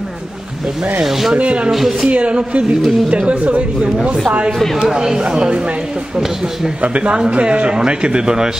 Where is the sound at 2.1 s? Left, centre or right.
Right.